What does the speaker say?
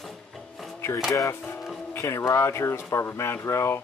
Jerry Jeff, Kenny Rogers, Barbara Mandrell,